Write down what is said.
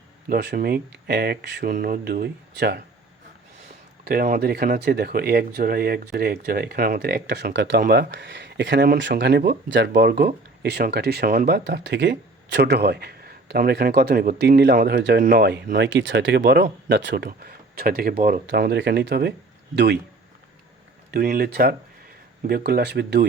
দশমিক 1024। তো আমাদের এখানে আছে দেখো এক জোড়া, এক জোড়া, এক জোড়া, এখানে আমাদের একটা সংখ্যা। তো আমরা এখানে এমন সংখ্যা নেব যার বর্গ এই সংখ্যাটির সমান বা তার থেকে ছোট হয়। তো আমরা এখানে কত নেব? 3 নিলে আমাদের হয়ে যাবে 9। 9 কি 6 থেকে বড় না ছোট? 6 থেকে বড়। তো আমাদের এখানে নিতে হবে 2। 2 নিলে 4, বিয়োগ করলে আসবে 2।